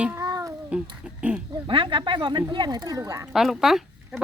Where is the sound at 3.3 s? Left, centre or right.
Centre.